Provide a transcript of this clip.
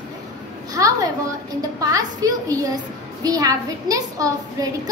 However, in the past few years, we have witnessed of radical